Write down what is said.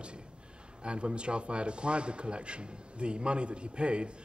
And when Mr. Al-Fayed acquired the collection, the money that he paid